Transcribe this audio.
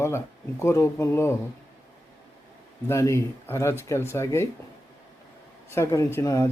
ఇంకో రూపంలో దాని అరాచకాలు సాగాయి. సహకరించిన.